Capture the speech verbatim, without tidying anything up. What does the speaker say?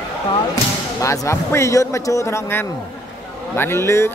បាទ សម្រាប់ពីរយន្តមកចូលថ្នាក់ងាន់ បាទ នេះលើក។